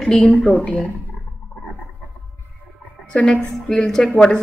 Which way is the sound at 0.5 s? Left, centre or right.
Left.